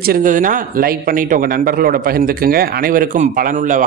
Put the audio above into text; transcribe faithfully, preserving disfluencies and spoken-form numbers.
பிடிச்சிருந்ததுன்னா லைக் பண்ணிட்டு உங்கள் நண்பர்களோட பகிர்ந்துக்குங்க. அனைவருக்கும் பலனுள்ள.